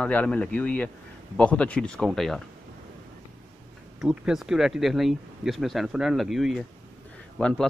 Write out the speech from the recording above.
रियाल में लगी हुई है। बहुत अच्छी डिस्काउंट है यार। टूथपेस्ट की वैरायटी देख लें जिसमें सेंसोडाइन लगी हुई है। 1+